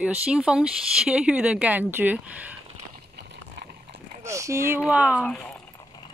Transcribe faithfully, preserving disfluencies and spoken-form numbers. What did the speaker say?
有腥风血雨的感觉。希望。